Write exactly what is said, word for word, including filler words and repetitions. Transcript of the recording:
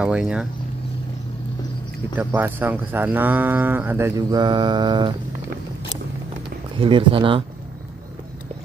Rawainya kita pasang ke sana, ada juga hilir sana.